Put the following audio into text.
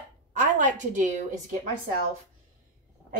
I like to do is get myself a